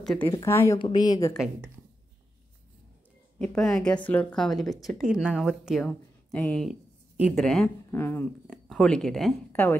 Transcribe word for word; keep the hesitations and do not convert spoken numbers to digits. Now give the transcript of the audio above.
ಇದು ಕಾಯೋಗು ಬೇಗ ಕಾಯ್ದು. ಇಪ್ಪ ಗ್ಯಾಸ್ಲವ್ರು ಕಾವಲಿ ಬೆಚ್ಚಿಟ್ಟು ಇದು ನಾವು ಒತ್ತಿಯೋ ಇದ್ದರೆ ಹೋಳಿಗೆಡೆ ಕಾವಲಿ.